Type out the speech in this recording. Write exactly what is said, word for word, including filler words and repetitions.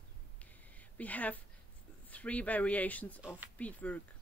We have three variations of beadwork.